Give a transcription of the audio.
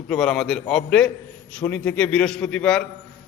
শুক্রবার আমাদের off day, শনি থেকে বৃহস্পতিবার।